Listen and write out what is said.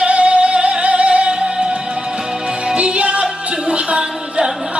약주 한잔.